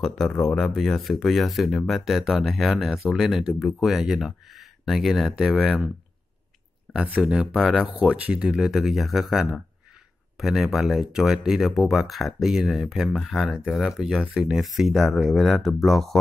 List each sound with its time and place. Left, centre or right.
0.4 s speech: centre
7.1 s speech: centre